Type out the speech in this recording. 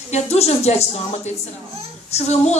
Я дуже вдячна вам, отець Роман, що ви молите.